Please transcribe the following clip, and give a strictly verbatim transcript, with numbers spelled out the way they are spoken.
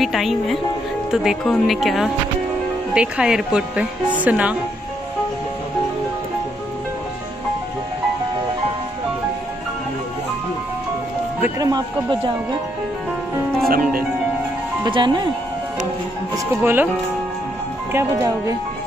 Time है तो देखो हमने क्या देखा एयरपोर्ट पे, सुना। विक्रम आप कब बजाओगे? समडे। बजाना है उसको बोलो क्या बजाओगे?